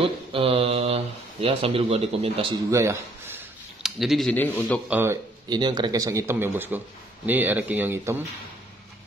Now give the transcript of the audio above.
Ya sambil gua dokumentasi juga ya. Jadi di sini untuk ini yang crankcase yang hitam ya bosku. Ini RX King yang hitam.